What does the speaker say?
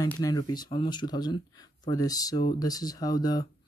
99 rupees, almost 2000 for this. So this is how the